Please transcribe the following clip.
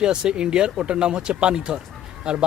আছে ইন্ডিয়ার, ওটার নাম হচ্ছে পানিথর। আর